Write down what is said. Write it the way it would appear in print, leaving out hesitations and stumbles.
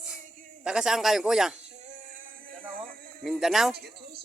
Taga saan kayo, kuya? Mindanao?